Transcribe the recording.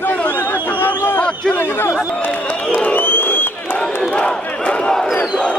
Sakin olun.